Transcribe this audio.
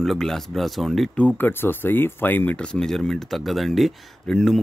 Glass brasso అండి. 2 cuts వస్తాయి, 5 metres measurement తగ్గదండి. రెండు.